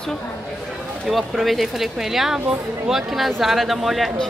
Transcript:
Eu aproveitei e falei com ele, ah, vou aqui na Zara dar uma olhadinha.